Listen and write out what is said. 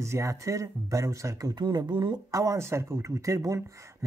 زیاتر بەرەو سەرکەوتوو نەبوون و ئەوان سەرکەوتووتر بوون.